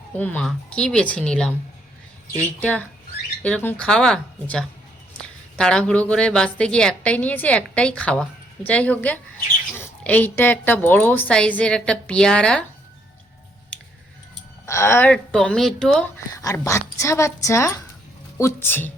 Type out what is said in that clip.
ও মা, কি বেছে নিলাম, এইটা এরকম খাওয়া, যা তাড়াহুড়ো করে বাঁচতে গিয়ে একটাই নিয়েছি, একটাই খাওয়া। যাই হোক গে, এইটা একটা বড় সাইজের একটা পেয়ারা আর টমেটো আর বাচ্চা বাচ্চা উচ্ছে।